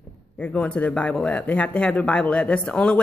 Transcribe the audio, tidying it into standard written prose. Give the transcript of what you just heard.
They're going to their Bible app. They have to have their Bible app. That's the only way.